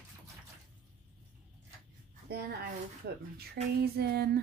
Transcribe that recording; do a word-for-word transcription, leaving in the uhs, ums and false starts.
Then I will put my trays in.